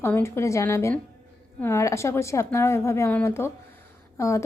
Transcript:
Comment করে জানাবেন। আর আশা করছি আপনারাও এভাবে আমার মতো।